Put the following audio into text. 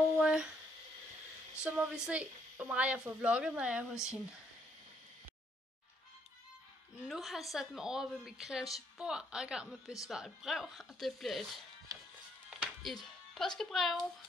Og så må vi se, hvor meget jeg får vlogget, når jeg er hos hende. Nu har jeg sat mig over ved mit kreative bord og er i gang med at besvare et brev, og det bliver et påskebrev.